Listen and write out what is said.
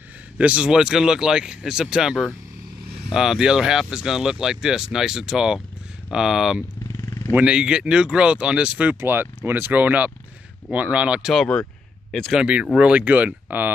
This is what it's going to look like in September. The other half is going to look like this, nice and tall. When you get new growth on this food plot, when it's growing up around October, it's going to be really good.